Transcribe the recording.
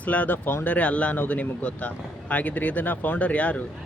ಟೆಸ್ಲಾದ ಫೌಂಡರೇ ಅಲ್ಲ ಅನ್ನೋದು ನಿಮಗೆ ಗೊತ್ತಾ? ಹಾಗಿದ್ರೆ ಇದನ್ನು ಫೌಂಡರ್ ಯಾರು?